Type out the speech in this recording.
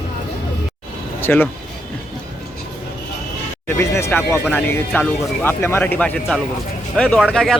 चलो, बिझनेस टाकू आपण आणि चालू करू, आपल्या मराठी भाषेत चालू करू. अरे दोडका घ्या.